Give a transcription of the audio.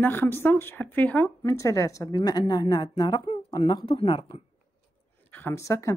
هنا 5 شحال فيها من 3؟ بما أن هنا عندنا رقم غناخدو هنا رقم 5 كان.